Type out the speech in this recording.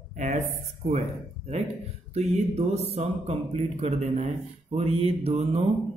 S square, right. तो ये दो सम कंप्लीट कर देना है और ये दोनों।